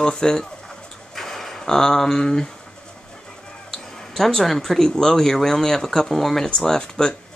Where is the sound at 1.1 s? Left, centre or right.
Centre.